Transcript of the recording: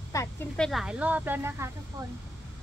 ตัดกินไปหลายรอบแล้วนะคะทุกคน